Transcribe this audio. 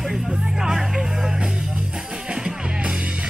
Where's the start?